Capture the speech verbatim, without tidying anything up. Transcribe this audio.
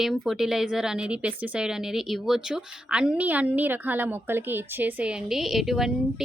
ఏం ఫర్టిలైజర్ అనేది, పెస్టిసైడ్ అనేది ఇవ్వచ్చు. అన్ని అన్ని రకాల మొక్కలకి ఇచ్చేసేయండి. ఎటువంటి.